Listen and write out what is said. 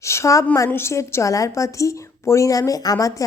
সব মানুষের চলার পথই পরিণামে আমাতে।